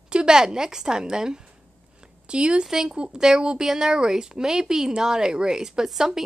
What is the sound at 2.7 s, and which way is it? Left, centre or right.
Speech, centre.